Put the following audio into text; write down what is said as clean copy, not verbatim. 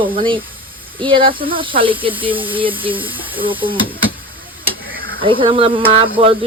মানে ইয়ের আছে না, শালিকের ডিম, ইয়ের ডিম ওরকম। আর এখানে আমরা মা বর।